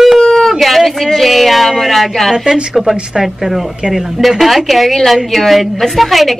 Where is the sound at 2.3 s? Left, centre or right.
Centre.